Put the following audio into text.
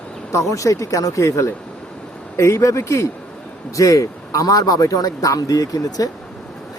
তখন সে এটি কেন খেয়ে ফেলে? এইভাবে কি যে আমার বাবা এটা অনেক দাম দিয়ে কিনেছে?